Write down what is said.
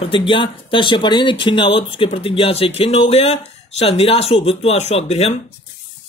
प्रतिज्ञा तस्य पणेन खिन्नावत, उसके प्रतिज्ञा से खिन्न हो गया। स निराशो भूत्वा स्वगृहम।